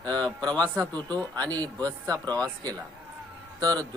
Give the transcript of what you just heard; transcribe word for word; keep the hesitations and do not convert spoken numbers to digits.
प्रवासात होतो आणि बसचा प्रवास केला तर.